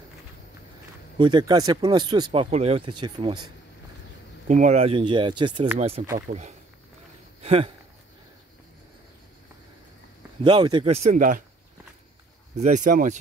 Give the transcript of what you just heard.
Uite, case până sus pe acolo, ia uite ce frumos. Cum or ajunge aia, ce străzi mai sunt pe acolo. Da, uite că sunt, da. Îți dai seama ce.